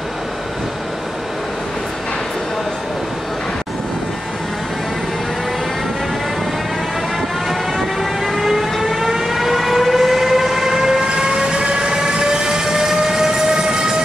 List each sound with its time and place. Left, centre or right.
8.0 s vehicle: centre
11.1 s train: centre